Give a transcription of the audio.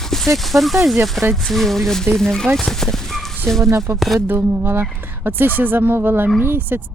Це як фантазія працює у людини, бачите, що вона попридумувала. Оце ще замовила місяць.